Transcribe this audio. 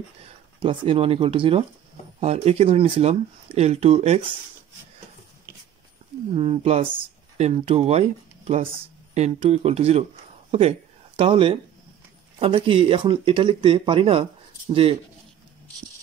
Plus N one equal to 0। আর একে ধরে নিয়েছিলাম L two x plus M two y plus N two equal to 0। Okay, তাহলে আমরা কি এখন এটা লিখতে পারি না যে